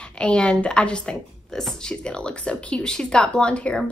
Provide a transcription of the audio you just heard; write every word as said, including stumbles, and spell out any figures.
And I just think this, she's gonna look so cute. She's got blonde hair and